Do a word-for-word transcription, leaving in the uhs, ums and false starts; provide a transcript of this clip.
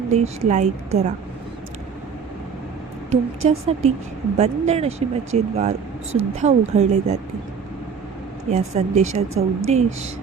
संदेश लाईक करा. तुमच्यासाठी बंद नशिबाचे द्वार सुद्धा उघडले जातील. या संदेशाचा उद्देश.